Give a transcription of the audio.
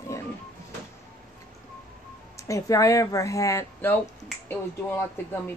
And if y'all ever had, nope, it was doing like the gummy.